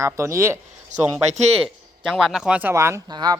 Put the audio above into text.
ครับตัวนี้ส่งไปที่จังหวัดนครสวรรค์นะครับ